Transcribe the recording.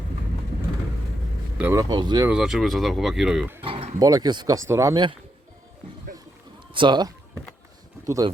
Dobra, pauzujemy, zobaczymy, co tam chłopaki robią. Bolek jest w Castoramie. Co? Tutaj.